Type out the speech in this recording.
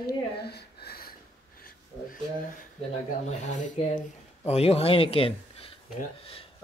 Here. Right there. Then I got my Heineken. Oh, you Heineken. Yeah.